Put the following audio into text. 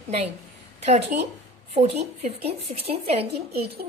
9, 13, 14, 15, 16, 17, 18,